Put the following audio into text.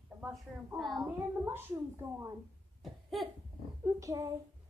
The mushroom fell. Oh man, the mushroom's gone. Okay.